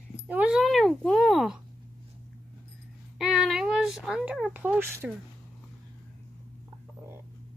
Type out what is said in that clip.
It was on her wall. And it was under a poster.